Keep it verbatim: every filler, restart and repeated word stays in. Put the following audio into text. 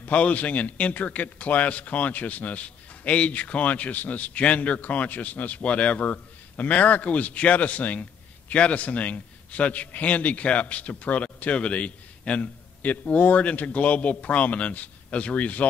Imposing an intricate class consciousness, age consciousness, gender consciousness, whatever. America was jettisoning, jettisoning such handicaps to productivity, and it roared into global prominence as a result.